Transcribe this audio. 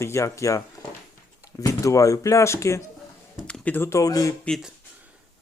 Як я віддуваю пляшки, підготовлюю під.